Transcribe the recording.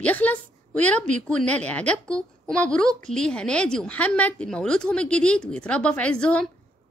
يخلص، ويا رب يكون نال إعجابكم، ومبروك لهنادي ومحمد مولودهم الجديد ويتربى في عزهم.